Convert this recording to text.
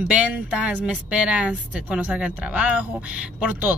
Ventas, me esperas cuando salga el trabajo, por todo.